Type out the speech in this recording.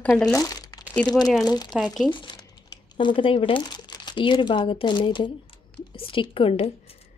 കണ്ടല്ലോ, ഇതുപോലെയാണ് പാക്കിംഗ്. നമുക്കിത് ഇവിടെ ഈ ഒരു ഭാഗത്ത് തന്നെ ഇത് സ്റ്റിക്കുണ്ട്.